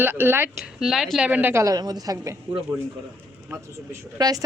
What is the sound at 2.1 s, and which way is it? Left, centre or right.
Speech, right.